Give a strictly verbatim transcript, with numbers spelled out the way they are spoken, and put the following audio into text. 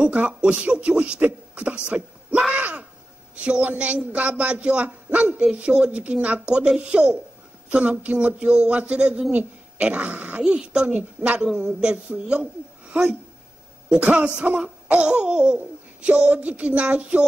うかお仕置きをしてください。まあ、少年ガバチはなんて正直な子でしょう。その気持ちを忘れずに偉い人になるんですよ。はい、お母様。おお、正直な少。